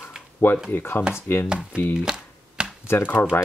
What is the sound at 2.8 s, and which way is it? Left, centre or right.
Speech, left.